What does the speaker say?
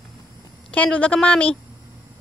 Kendall, look at Mommy.